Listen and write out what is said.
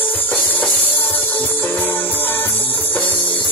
(no speech)